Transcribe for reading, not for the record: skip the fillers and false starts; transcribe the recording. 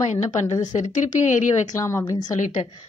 என்ன பண்ணுறது, சரி திருப்பியும் எரிய வைக்கலாம் அப்படின்னு சொல்லிட்டு.